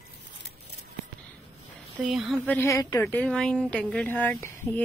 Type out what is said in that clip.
तो यहाँ पर है turtle wine tangled heart. ये।